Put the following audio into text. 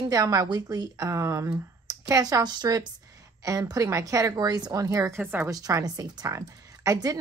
Down my weekly Cashout strips and putting my categories on here because I was trying to save time. I did